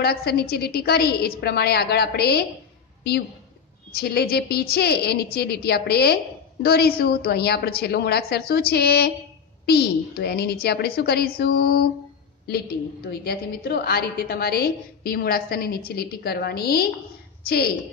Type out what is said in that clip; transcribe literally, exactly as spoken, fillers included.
મૂળાક્ષર નીચે લીટી કરી, એ જ પ્રમાણે આગળ આપણે પી, છેલ્લે જે પી છે એ નીચે લીટી આપણે દોરીશું. તો અહીંયા આપણો છેલ્લો મૂળાક્ષર શું છે? પી. તો એની નીચે આપણે શું કરીશું? લીટી. તો વિદ્યાર્થી મિત્રો, આ રીતે તમારે પી મૂળાક્ષરની નીચે લીટી કરવાની છે.